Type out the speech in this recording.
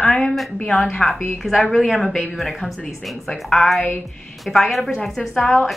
I'm beyond happy because I really am a baby when it comes to these things. Like if I get a protective style, like